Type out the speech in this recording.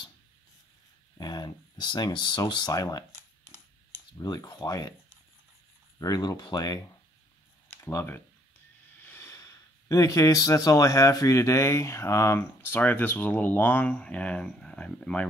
And this thing is so silent. It's really quiet. Very little play. Love it. In any case, that's all I have for you today. Sorry if this was a little long and my